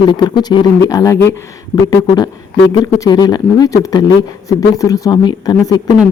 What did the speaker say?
దగ్గరకు చేరింది. అలాగే బిడ్డ కూడా దగ్గరకు చేరేలా నువ్వే చూడు తల్లి. సిద్ధేశ్వర స్వామి తన శక్తిని.